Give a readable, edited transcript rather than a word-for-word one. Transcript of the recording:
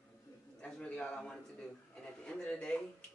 That's really all I wanted to do. And at the end of the day,